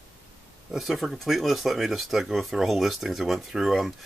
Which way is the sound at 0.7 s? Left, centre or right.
Centre.